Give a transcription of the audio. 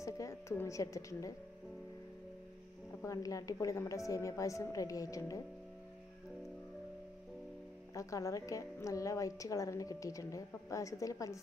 ഒക്കെ തൂമിച്ചെടുത്തിട്ടുണ്ട്. അപ്പോൾ കണ്ടില്ല, അടിപൊളി നമ്മുടെ സേമിയ പായസം റെഡി ആയിട്ടുണ്ട്. ആ കളറൊക്കെ നല്ല വൈറ്റ് കളർ തന്നെ കിട്ടിയിട്ടുണ്ട്. അപ്പോൾ പായസത്തിൽ പഞ്ചസാര.